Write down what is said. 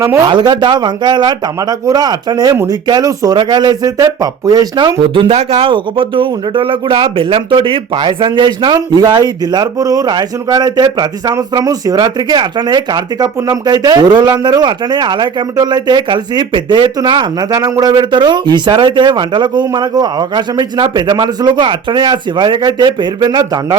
ఆలుగడ్డ, వంకాయల, టమాటా కూర, అట్లనే మునిక్కాయలు, సూరకాయలు వేసి పప్పు చేసినాం. పొద్దుందాకా ఒక పొద్దు ఉండేటోళ్ళకు కూడా బెల్లంతోటి పాయసం చేసినాం. ఇక ఈ దిలావర్పూర్ రాయసుని కాడైతే ప్రతి సంవత్సరము శివరాత్రికి అట్లనే కార్తీక పున్నంకైతే ఊరోళ్ళందరూ అట్లనే ఆలయ కమిటీ అయితే కలిసి పెద్ద ఎత్తున అన్నదానం కూడా పెడతారు. ఈసారి అయితే వంటలకు మనకు అవకాశం ఇచ్చిన పెద్ద మనుషులకు అట్లనే ఆ శివయ్యకైతే పేరు పేరున దండాలు.